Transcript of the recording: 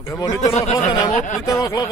Ja, maar niet te nog lachen, hè, man. Niet te nog lachen.